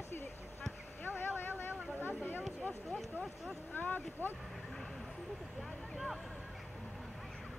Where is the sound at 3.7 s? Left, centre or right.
Left.